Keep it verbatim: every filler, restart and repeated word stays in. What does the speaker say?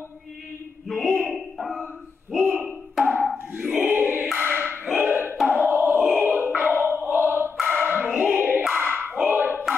よ。